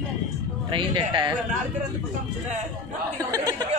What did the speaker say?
ട്രെയിനിന്റെ.